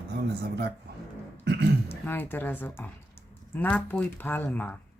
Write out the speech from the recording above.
Dole zabrakło. No i teraz o. Napój palma.